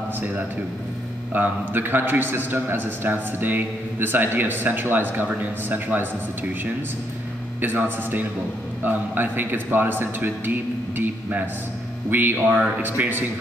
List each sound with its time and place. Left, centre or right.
1.3 s a man's voice: right
7.6 s a man's voice: right